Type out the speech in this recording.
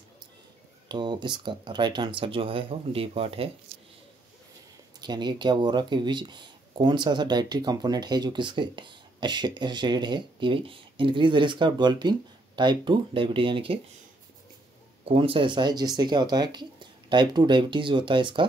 तो इसका right answer जो है वो डी पार्ट है। यानी कि क्या बोल रहा कि विच कौन सा ऐसा डाइटरी कंपोनेंट है जो किसके एसोसिएटेड है कि भाई increase risk of developing type 2 diabetes, यानी कि कौन सा ऐसा है जिससे क्या होता है कि टाइप 2 डायबिटीज़ होता है इसका।